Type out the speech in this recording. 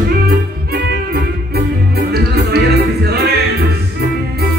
¿Dónde están los caballeros pisteadores?